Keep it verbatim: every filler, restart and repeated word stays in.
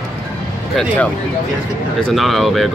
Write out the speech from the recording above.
Can't tell. There's another elevator.